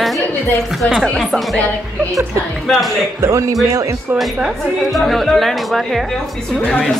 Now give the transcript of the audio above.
With the expertise, you gotta create time. The only male influencer. No, learning about hair.